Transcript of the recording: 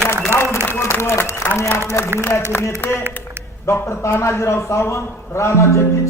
या ग्राउंड रिपोर्टवर आणि आपल्या जिल्ह्याचे नेते डॉक्टर तानाजीराव सावंत, राणा जगजित.